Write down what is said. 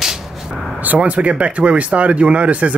So once we get back to where we started, you'll notice there's a